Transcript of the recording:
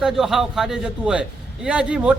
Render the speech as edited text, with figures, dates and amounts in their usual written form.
જો હાવ ખાડે જતું હોય, અહીંયા જે.